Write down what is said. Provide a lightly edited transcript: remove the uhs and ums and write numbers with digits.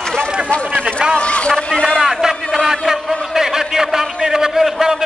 Brammeke van nu de kaas. Komt hij eraan, komt hij eraan, Joost van der Steeg. Let niet op, dames en heren, wat weer een spannende.